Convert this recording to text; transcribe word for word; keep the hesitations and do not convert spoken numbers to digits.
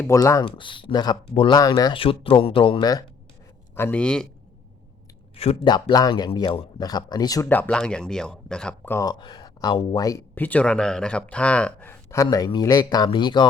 บนล่างนะครับบนล่างนะชุดตรงๆนะ อันนี้ ชุดดับล่างอย่างเดียวนะครับ อันนี้ชุดดับล่างอย่างเดียวนะครับ ก็เอาไว้พิจารณานะครับ ถ้าท่านไหนมีเลขตามนี้ก็